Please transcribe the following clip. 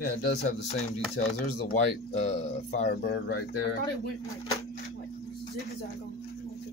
Yeah, it does have the same details. There's the white Firebird right there. I thought it went like zigzag on.